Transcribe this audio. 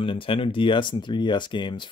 Nintendo DS and 3DS games.